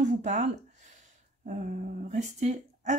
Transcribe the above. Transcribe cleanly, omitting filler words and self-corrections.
Vous parle. Restez.